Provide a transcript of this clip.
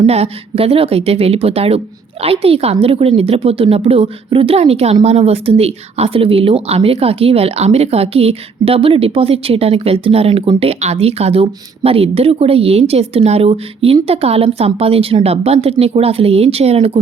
గదిలోకైతే వెళ్ళిపోతాడు. అయితే ఇక అందరూ కూడా నిద్రపోతున్నప్పుడు రుద్రానికి అనుమానం వస్తుంది. అసలు వీళ్ళు అమెరికాకి డబ్బులు డిపాజిట్ చేయడానికి వెళ్తున్నారనుకుంటే అది కాదు, మరి ఇద్దరు కూడా ఏం చేస్తున్నారు? ఇంతకాలం సంపాదించిన డబ్బంతటిని కూడా అసలు ఏం చేయాలనుకుంటున్నారు?